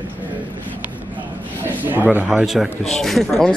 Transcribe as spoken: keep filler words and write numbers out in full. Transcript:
We're about to hijack this shit.